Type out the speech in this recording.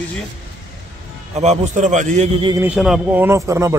दीजिए। अब आप उस तरफ आ जाइए क्योंकि इग्निशन आपको ऑन ऑफ करना पड़ेगा।